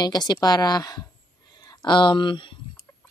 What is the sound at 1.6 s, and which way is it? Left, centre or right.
Speech, left.